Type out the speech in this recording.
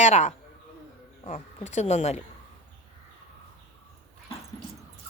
ആ പിടിച്ചു തന്നാൽ.